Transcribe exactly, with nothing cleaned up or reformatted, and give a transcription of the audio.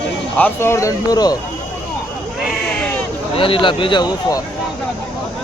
ಆರು ಸಾವಿರದ ಎಂಟುನೂರು. ಏನಿಲ್ಲ, ಬೀಜ ಊಫು.